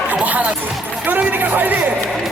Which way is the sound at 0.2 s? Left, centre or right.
Right.